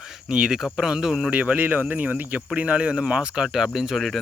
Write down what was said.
நீ இதுக்கப்புறம் வந்து உன்னுடைய வழியில் வந்து நீ வந்து எப்படினாலே வந்து மாஸ் காட்டு அப்படின்னு சொல்லிட்டு.